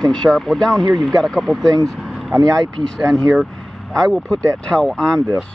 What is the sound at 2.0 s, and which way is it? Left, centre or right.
Vehicle, centre.